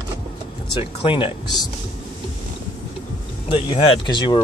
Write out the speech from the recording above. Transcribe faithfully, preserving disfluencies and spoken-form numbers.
It's a Kleenex that you had because you were